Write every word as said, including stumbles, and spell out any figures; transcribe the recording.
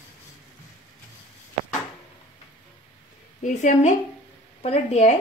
ये इसे हमने पलट दिया है।